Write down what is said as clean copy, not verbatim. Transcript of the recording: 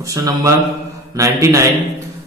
Question number 99.